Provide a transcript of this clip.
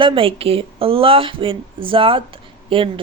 வல்லமைக்கு அல்லாஹ்வின் ஸாத் என்று.